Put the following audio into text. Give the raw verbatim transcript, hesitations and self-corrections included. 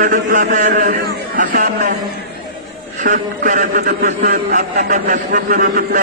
ক্লাবের হাসান শুট করার জন্য প্রস্তুত। আট নম্বর দশমিক।